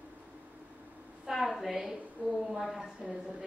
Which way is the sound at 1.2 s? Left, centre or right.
Centre.